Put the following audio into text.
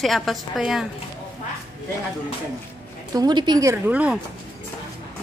Apa supaya? Tengah dulu, tengah. Tunggu di pinggir dulu.